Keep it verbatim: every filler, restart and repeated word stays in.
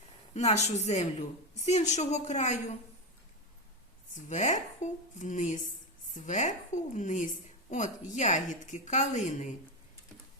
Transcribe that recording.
Нашу землю з іншого краю. Зверху вниз, зверху вниз. От ягідки калини.